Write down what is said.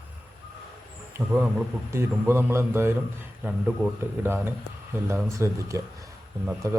അപ്പോൾ നമ്മൾ പുട്ടി ഇടുമ്പോൾ നമ്മളെന്തായാലും 2 കോട്ട് ഇടാൻ എല്ലാവരും ശ്രദ്ധിക്കുക. ഇന്നത്തെ.